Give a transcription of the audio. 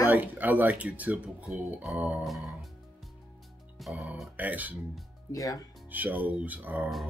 I like your typical action shows.